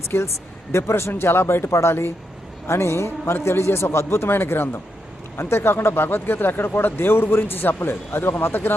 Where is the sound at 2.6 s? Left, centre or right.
Left.